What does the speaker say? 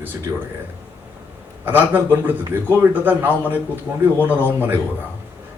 City ಒಳಗೆ. ಅದಾದ್ಮೇಲೆ ಬಂದ್ಬಿಡ್ತಿದ್ವಿ. Covid ಆದಾಗ ನಾವು ಮನೆಗೆ ಕೂತ್ಕೊಂಡು, ಓನರ್ ಅವ್ನ ಮನೆಗೆ ಹೋದ.